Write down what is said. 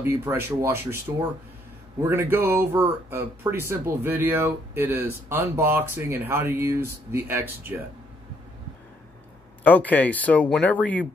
Pressure Washer Store. We're going to go over a pretty simple video. It is unboxing and how to use the XJet. Okay, so whenever you